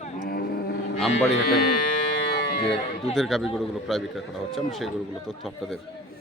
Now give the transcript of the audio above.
আমবাড়িহাটের যে দুধের গাভী গরুগুলো প্রায় বিক্রয় করা হচ্ছে, আমরা সেই গরুগুলো তথ্য আপনাদের।